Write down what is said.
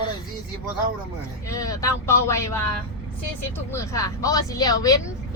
ได้40บ่เท่านะมื้อนี้ เออตั้งเป้าไว้ว่า40ทุกมื้อค่ะบ่ว่าสิเลี้ยวเว้น